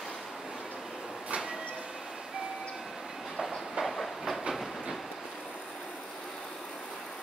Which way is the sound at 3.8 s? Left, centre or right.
Centre.